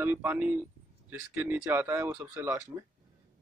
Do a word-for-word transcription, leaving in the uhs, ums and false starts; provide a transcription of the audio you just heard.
भी पानी जिसके नीचे आता है वो सबसे लास्ट में।